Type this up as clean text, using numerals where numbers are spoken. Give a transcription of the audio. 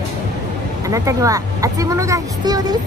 あなたには熱いものが必要です。